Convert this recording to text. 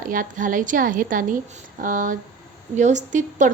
यात घालायचे आहेत आणि व्यवस्थित.